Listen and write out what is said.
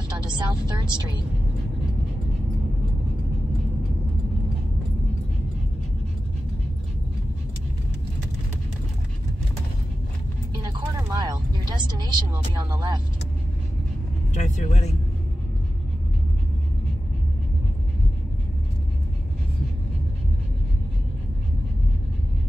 Onto South 3rd Street. In a quarter mile, your destination will be on the left. Drive-through wedding.